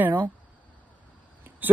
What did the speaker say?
Channel.